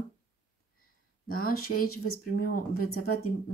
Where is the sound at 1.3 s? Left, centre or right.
Left.